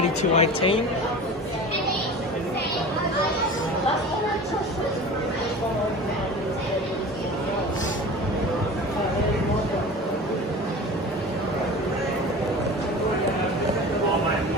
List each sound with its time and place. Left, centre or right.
0.2 s speech: centre